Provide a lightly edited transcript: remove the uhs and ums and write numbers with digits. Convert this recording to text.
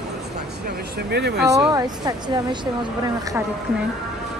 Таксида мештем, мерем. О, ис таксида мештем, оз бурем харид кунем.